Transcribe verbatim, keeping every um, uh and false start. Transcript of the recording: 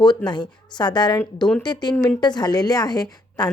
होत नाही. साधारण दोन ते तीन मिनटं झालेले आहे.